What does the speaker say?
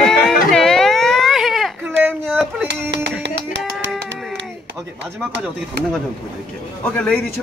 네. Claim your please. 오케이, 마지막까지 어떻게 담는 건지 한번 보여드릴게요. 오케이, lady.